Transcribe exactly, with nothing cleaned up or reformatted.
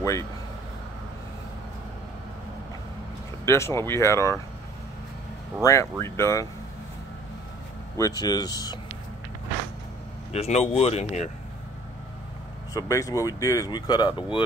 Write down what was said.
Weight. Additionally, we had our ramp redone, which is, there's no wood in here. So basically what we did is we cut out the wood.